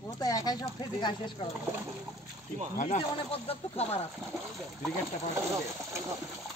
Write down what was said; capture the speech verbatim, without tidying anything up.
ও তো একাই সব খেতে খায় শেষ করা। নিচে মানে পর্যাপ্ত খাবার আছে। ব্রিগেডটা পার করে।